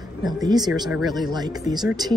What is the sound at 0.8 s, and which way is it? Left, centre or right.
Speech, centre.